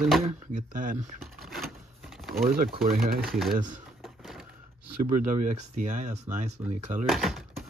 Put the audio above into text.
In here, get that. Oh, there's a cool right here. I see this. Super WXDI, that's nice with new colors.